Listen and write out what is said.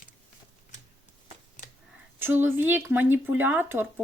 Чоловік, маніпулятор.